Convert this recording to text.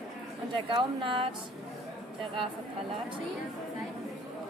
Und der Gaumennaht, der Raphe palati.